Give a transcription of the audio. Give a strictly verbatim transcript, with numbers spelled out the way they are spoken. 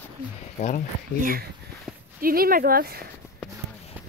Got him? Easy. Yeah. Do you need my gloves?